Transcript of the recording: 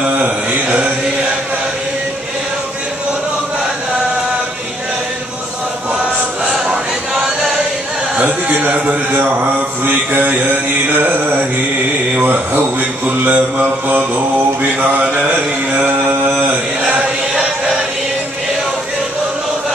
إلهي يا كريم اغفر ذنوبنا بجاه المصطفى علينا. أذقنا برد عفوك يا إلهي وهون كل مطلوب علينا. إلهي يا كريم اغفر.